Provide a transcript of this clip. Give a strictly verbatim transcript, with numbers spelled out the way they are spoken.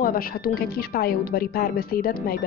Olvashatunk egy kis pályaudvari párbeszédet, melyben.